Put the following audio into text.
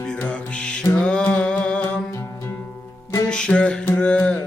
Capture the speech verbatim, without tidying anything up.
Bir akşam bu şehre.